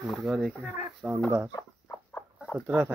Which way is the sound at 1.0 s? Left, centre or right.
Centre.